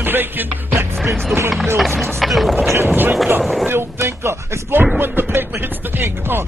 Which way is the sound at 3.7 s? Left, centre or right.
Right.